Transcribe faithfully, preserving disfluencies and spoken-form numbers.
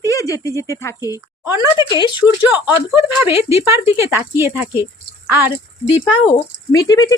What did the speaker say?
দিয়ে যেতে যেতে থাকে। অন্যদিকে সূর্য অদ্ভুতভাবে দীপার দিকে তাকিয়ে থাকে, আর দীপাও মিটিমিটি।